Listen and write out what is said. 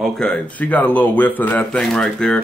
Okay, she got a little whiff of that thing right there.